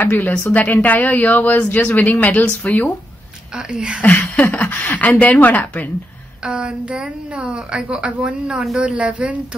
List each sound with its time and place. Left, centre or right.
0.0 s a woman's voice: left
3.5 s a woman's voice: centre
4.0 s speech: left
6.4 s a woman's voice: centre